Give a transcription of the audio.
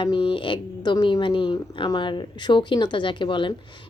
আমি একদমই মানে আমার শৌখিনতা যাকে বলেন।